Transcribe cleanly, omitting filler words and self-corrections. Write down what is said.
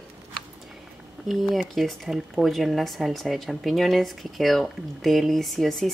Y aquí está el pollo en la salsa de champiñones que quedó deliciosísimo.